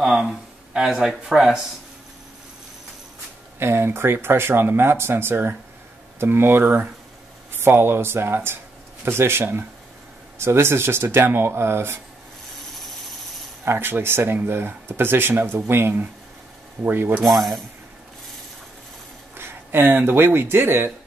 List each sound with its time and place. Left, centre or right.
0.0 s speech: centre
3.5 s speech: right
12.7 s vehicle: centre
13.7 s speech: right
17.2 s a sound: centre
19.3 s speech: right